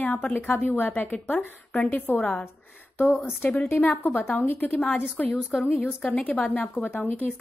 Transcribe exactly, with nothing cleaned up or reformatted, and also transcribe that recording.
यहाँ पर लिखा भी हुआ है पैकेट पर twenty four hours. तो स्टेबिलिटी मैं आपको बताऊंगी क्योंकि मैं आज इसको यूज़ करूंगी। यूज़ करने के बाद मैं आपको बताऊंगी कि।